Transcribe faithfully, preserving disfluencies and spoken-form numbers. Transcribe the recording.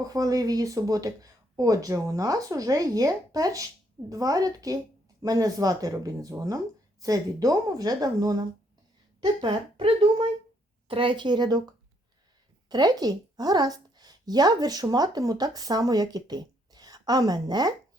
Похвалив її Суботик. Отже, у нас уже є перші два рядки. Мене звати Робінзоном, це відомо вже давно нам. Тепер придумай третій рядок. Третій? Гаразд. Я віршуватиму так само, як і ти. А мене